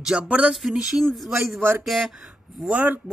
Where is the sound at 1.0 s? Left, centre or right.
Centre.